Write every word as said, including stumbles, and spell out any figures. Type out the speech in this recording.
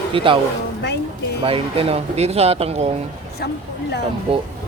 Sitaw, twenty. twenty, no? Dito sa tangkong, Sampu lang. ten.